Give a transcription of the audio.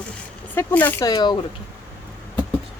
새꾸 났어요. 그렇게.